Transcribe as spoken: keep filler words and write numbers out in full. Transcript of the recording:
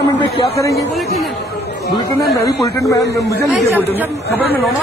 में क्या करेंगे? बुलेटिन है। बुलेटिन है, मैं भी बुलेटिन में, मुझे लीजिए बुलेटिन में, खबर में लो ना।